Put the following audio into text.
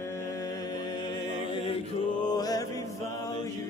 Oh, every vow you.